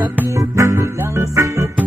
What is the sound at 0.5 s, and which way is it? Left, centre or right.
Music, right.